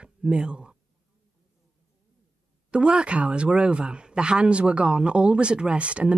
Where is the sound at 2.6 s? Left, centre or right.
Right.